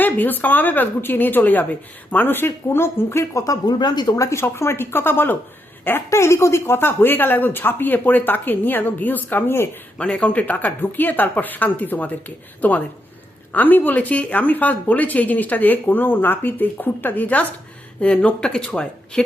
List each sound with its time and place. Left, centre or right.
0.0 s speech: left
3.3 s speech: left
4.2 s speech: left
6.1 s speech: left
10.0 s speech: centre